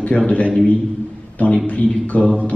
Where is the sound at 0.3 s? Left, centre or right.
Left.